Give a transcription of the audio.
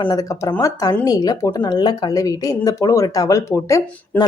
பண்ணதுக்கப்புறமா தண்ணியில் போட்டு நல்லா கழுவிட்டு இந்த போல் ஒரு டவல் போட்டு.